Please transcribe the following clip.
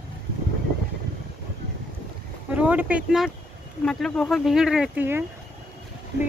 Road पे इतना मतलब बहुत भीड़ रहती है।